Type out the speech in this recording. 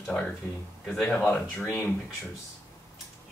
Photography, because they have a lot of dream pictures.